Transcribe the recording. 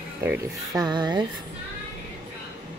35.